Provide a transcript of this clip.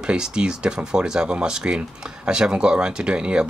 Place these different folders I have on my screen. I actually haven't got around to doing it yet.